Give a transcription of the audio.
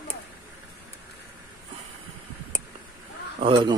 اهو يا جماعة.